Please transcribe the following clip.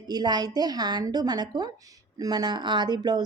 ఇలా అయితే హ్యాండ్ మనకు మన ఆది బ్లౌజ్.